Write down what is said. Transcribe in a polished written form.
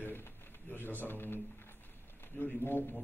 吉田さんよりも。